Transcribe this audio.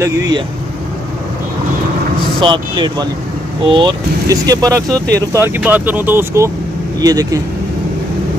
लगी हुई है 7 प्लेट वाली। और इसके बरक्स तेज़ रफ्तार की बात करूँ तो उसको ये देखें।